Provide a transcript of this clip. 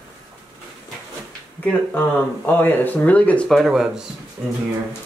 Oh yeah, there's some really good spider webs in here.